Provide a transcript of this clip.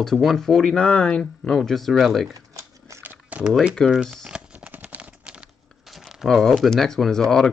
To 149. No, just a relic. Lakers. Oh, I hope the next one is an auto.